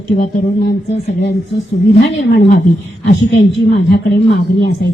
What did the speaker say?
किंवा तरुणांचं सगळ्यांचं सुविधा निर्माण व्हावी अशी त्यांची माझ्याकडे मागणी असायची.